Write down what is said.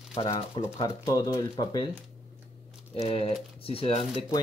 Para colocar todo el papel. Si se dan de cuenta.